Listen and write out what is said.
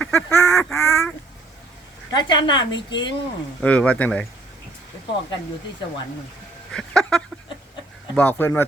ถ้าชาติหน้ามีจริง เออ ว่าจังได ไปพ้อกันอยู่ที่สวรรค์ บอกเพิ่นว่า